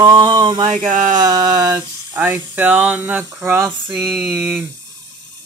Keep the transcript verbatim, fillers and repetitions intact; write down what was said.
Oh my gosh, I found the crossing.